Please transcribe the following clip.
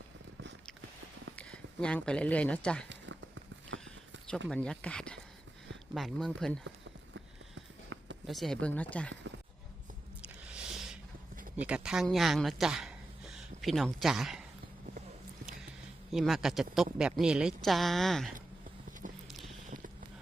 ย่างไปเรื่อยๆเนาะจ้ะ ชมบรรยากาศบ้านเมืองเพิ่น เดี๋ยวสิให้เบิ่งเนาะจ้ะ นี่ก็ทางย่างเนาะจ้ะ พี่น้องจ๋า หิมะก็จะตกแบบนี้เลยจ้า